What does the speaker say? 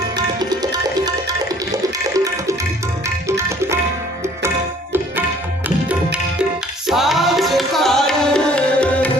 ساچ گھر۔